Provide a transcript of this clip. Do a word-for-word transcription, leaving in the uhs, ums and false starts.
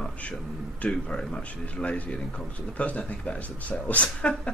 Much and do very much and is lazy and incompetent. The person they think about is themselves.